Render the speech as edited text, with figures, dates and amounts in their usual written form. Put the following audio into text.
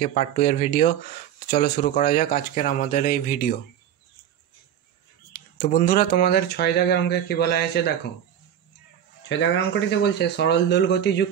Part 2 এর video. চলো শুরু করা যাক আজকের আমাদের এই ভিডিও। তো বন্ধুরা, তোমাদের 6 দাগের অঙ্কে কী বলা হয়েছে দেখো। 6 দাগের অঙ্কটিতে বলছে সরল দোলগতিযুক্ত।